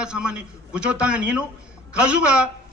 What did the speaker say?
ཚང་མ་ནི་ཀུ་ཅོ་བཏང་ཡིན་ནོག། ག་ཟུག་ག།